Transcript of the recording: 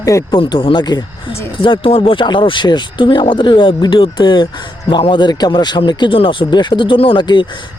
8 পর্যন্ত নাকি? জি। যাক, তোমার বয়স 18 শেষ। তুমি আমাদের ভিডিওতে বা আমাদের ক্যামেরার সামনে কি জন্য আসো? বিয়ের সাথে জন্য নাকি?